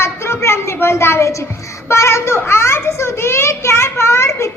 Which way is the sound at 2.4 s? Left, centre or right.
Left.